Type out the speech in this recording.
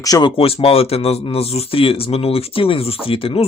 Якщо ви когось малите з минулих втілень зустріти, ну.